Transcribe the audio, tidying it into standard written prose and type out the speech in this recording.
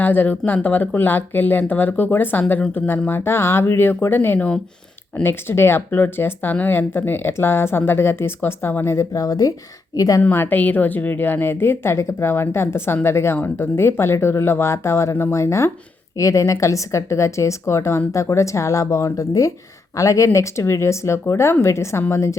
జరుగుతుంది. అంతవరకు లాక్కెళ్ళేంతవరకు కూడా సందడి ఉంటుందన్నమాట. ఆ వీడియో కూడా నేను next day upload చేస్తాను, ఎట్లా సందడిగా తీసుకొస్తాం అనేది ప్రవది. ఇదన్నమాట ఈరోజు వీడియో అనేది. తడిక ప్రవ అంటే అంత సందడిగా ఉంటుంది. పల్లెటూరులో వాతావరణమైనా ఏదైనా కలిసికట్టుగా చేసుకోవటం అంతా కూడా చాలా బాగుంటుంది. అలాగే నెక్స్ట్ వీడియోస్లో కూడా వీటికి సంబంధించిన.